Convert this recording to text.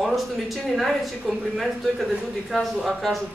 Ono što mi čini najveći kompliment, to je kada ljudi kažu, a kažu.